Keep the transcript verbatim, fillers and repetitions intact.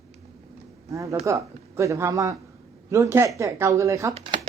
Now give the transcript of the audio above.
นะแล้วก็ก็จะพามา ลุ้นแคะแกะเกากันเลยครับ